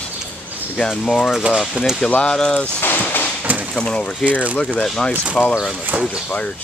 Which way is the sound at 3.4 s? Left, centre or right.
Right.